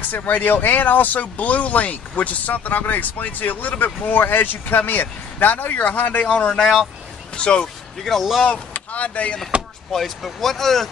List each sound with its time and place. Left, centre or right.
0.1 s speech: left
6.5 s speech: centre
7.3 s speech: left
7.6 s speech: centre
8.7 s vehicle: left
9.9 s speech: centre